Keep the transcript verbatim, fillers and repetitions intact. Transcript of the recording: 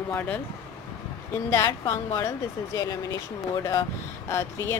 Model. In that Phong model, this is the elimination mode uh, uh, three.